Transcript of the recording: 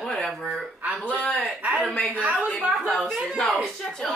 Whatever. Blood couldn't make us any closer. No, shut your